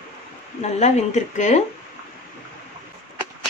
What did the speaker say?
நல்லா வெந்திருக்கு.